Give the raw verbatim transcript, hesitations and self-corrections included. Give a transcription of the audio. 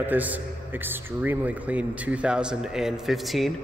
This extremely clean two thousand fifteen.